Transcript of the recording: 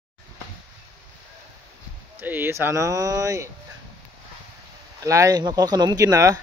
เจ๊สาวน้อย อะไรมาขอขนมกินเหรอ?